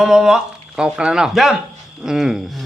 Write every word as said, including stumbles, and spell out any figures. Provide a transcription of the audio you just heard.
เหมาะเหมาะ ก็ขนาดเนาะ เยี่ยม อืม